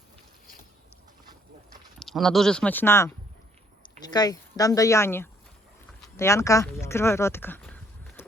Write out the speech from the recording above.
Вона дуже смачна. Чекай, дам Даяні. Даянка, відкривай ротика.